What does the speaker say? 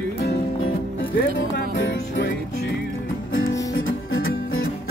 Step on my blue suede shoes.